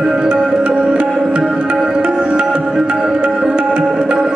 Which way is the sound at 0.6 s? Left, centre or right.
Right.